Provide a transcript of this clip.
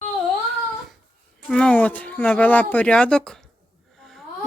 Ну от, навела порядок.